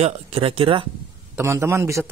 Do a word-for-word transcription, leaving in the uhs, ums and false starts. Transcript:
Yuk, kira-kira teman-teman bisa